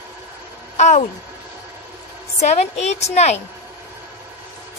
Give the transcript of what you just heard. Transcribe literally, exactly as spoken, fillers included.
Owl. Seven, eight, nine.